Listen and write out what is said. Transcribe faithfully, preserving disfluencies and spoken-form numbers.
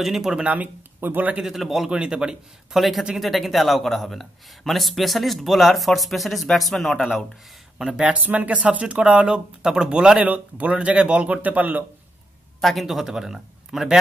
প্রয়োজনই পড়বে না, আমি ওই বোলারকে দিয়ে তাহলে বল করে নিতে পারি। ফলে এই ক্ষেত্রে কিন্তু এটা কিন্তু অ্যালাউ করা হবে না। মানে specialist bowler for specialist batsman not allowed. মানে ব্যাটসম্যানকে সাবস্টিটিউট করা হলো, তারপর বোলার এলো, বোলারের জায়গায় বল করতে পারলো, তা কিন্তু হতে পারে না। মানে।